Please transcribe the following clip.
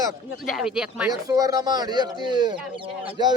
एक सुवर्ण मांड, एक ती.